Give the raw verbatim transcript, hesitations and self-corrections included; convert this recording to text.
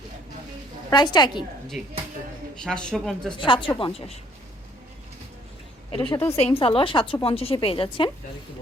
প্রাইসটা একই? জি, সাতশো পঞ্চাশ। সাতশো পঞ্চাশ। এটার সাথেও সেম সালোয়ার, সাতশো পঞ্চাশে পেয়ে যাচ্ছেন।